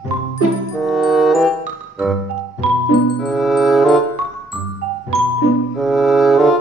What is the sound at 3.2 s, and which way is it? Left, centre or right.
Music, centre.